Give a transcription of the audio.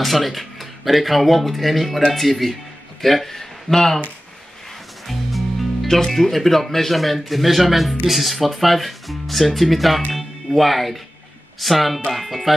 Panasonic, but it can work with any other TV. Okay, now just do a bit of measurement. The measurement, this is 45 centimeter wide soundbar, 45.